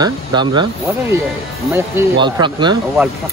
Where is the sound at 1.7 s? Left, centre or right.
Centre.